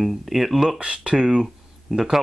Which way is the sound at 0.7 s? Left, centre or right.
Right.